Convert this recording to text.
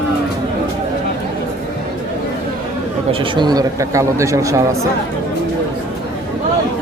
এপাশে সুন্দর একটা কালো দেশাল সার আছে।